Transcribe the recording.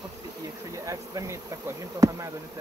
І якщо є екстра мід, також їм того меду не треба.